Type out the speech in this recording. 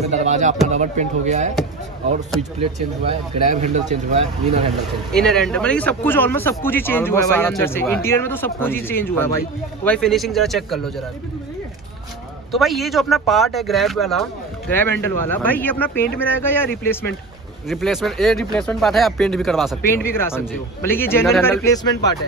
दरवाजा अपना rubber paint हो गया है और switch plate change हुआ है, grab handle change हुआ है, inner handle change. Inner handle मतलब कि सब कुछ ऑलमोस्ट सब कुछ ही चेंज हुआ है भाई अंदर से। इंटीरियर में तो सब कुछ ही चेंज हुआ है भाई। तो भाई फिनिशिंग जरा चेक कर लो जरा। तो भाई ये जो अपना पार्ट है ग्रैब वाला, ग्रैब हैंडल वाला, भाई ये अपना पेंट में रहेगा या रिप्लेसमेंट? रिप्लेसमेंट, ये रिप्लेसमेंट पार्ट है, आप पेंट भी करवा सकते हो। पेंट भी करा सकते हो, मतलब ये जेन्युइन का रिप्लेसमेंट पार्ट है।